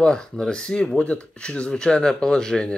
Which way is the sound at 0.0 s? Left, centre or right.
Centre.